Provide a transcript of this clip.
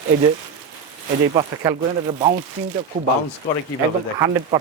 এই যে এই পাশটা খেয়াল করেন, এটা বাউন্সিংটা খুব ভালো। বাউন্স করে কিভাবে দেখেন। একদম 100।